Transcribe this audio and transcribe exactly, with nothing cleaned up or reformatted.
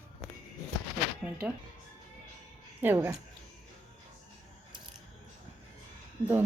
एक मिनटं, हे बघा, दोन.